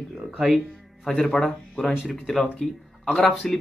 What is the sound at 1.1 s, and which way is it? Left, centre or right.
Speech, centre.